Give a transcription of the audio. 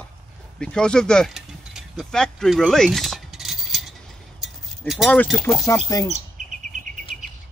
Because of the factory release, if I was to put something